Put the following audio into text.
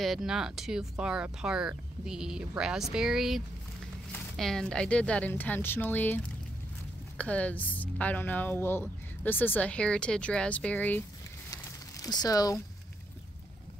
Not too far apart the raspberry, and I did that intentionally because I don't know, well, this is a heritage raspberry, so.